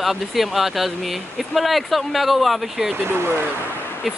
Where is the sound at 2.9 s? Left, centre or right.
Right.